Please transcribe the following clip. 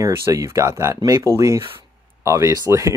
So you've got that maple leaf, obviously.